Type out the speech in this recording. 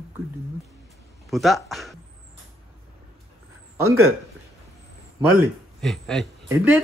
පුතා අංකල් මල්ලි ඇයි? එන්න.